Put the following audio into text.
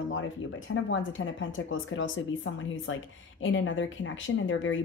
A lot of you, but Ten of Wands and Ten of Pentacles could also be someone who's like in another connection and they're very